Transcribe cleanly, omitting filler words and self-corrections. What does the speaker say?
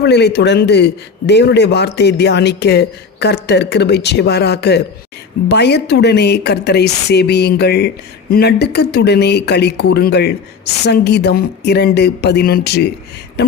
வேளையிலே தொடர்ந்து தேவனுடைய வார்த்தையை தியானிக்க கர்த்தர் கிருபை செய்வாராக. பயத்துடனே கர்த்தரை சேவியுங்கள், நடுக்கத்துடனே களி கூறுங்கள். சங்கீதம் 2:11.